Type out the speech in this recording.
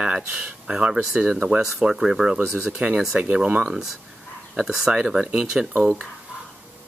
Batch I harvested in the West Fork River of Azusa Canyon, San Gabriel Mountains, at the site of an ancient oak.